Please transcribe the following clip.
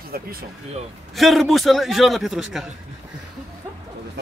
Zapiszą. Herbusel i zielona pietruszka.